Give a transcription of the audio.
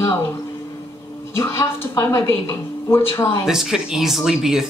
No. You have to find my baby. We're trying. This could easily be a